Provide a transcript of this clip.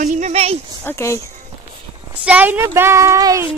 Niet meer mee. Oké. We zijn er bijna.